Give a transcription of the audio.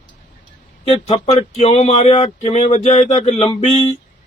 کہ تھپڑ کیوں ماریا، کیویں وجیا، ایہہ تاں اک لمبی۔